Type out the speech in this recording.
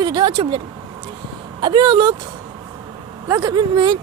Videoda açabilirim. Abone olup like atmayı unutmayın.